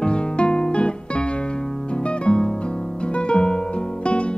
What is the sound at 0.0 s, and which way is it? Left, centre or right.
Music, left.